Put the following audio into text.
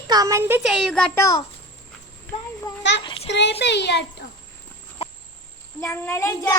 Comment ചെയ്യുക കേട്ടോ. Subscribe ചെയ്യാട്ടോ. ഞങ്ങളെ.